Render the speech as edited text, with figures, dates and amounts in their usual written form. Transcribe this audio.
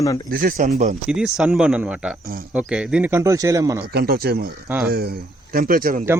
This is sunburn. ఇది sunburn అనమాట. Okay, దీన్ని కంట్రోల్ చేయలేం మనం. కంట్రోల్ చేయము, టెంపరేచర్ ఉంది.